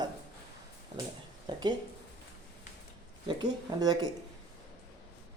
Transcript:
അല്ലേ? ചക്കി ചക്കി, എന്റെ ചക്കി.